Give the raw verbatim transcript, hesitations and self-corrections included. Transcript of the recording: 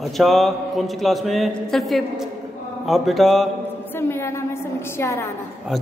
अच्छा, कौन सी क्लास में? Sir fifth. आप बेटा? सर मेरा नाम है समीक्षा राणा।